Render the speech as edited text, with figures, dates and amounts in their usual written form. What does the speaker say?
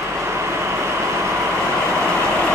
(no speech)